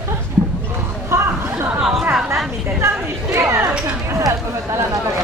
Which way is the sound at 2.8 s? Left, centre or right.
Right.